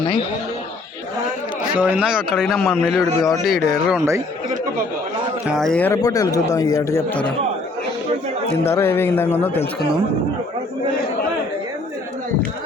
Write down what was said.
ఉన్నాయి. సో ఇందాక అక్కడ అయినా మనం నిలువుడిపి కాబట్టి ఇక్కడ ఎర్ర ఉన్నాయి. ఆ ఎర్ర పొట్టేలు చూద్దాం, ఎట చెప్తారు, దీని ధర ఏ విధంగా ఉందో తెలుసుకుందాం.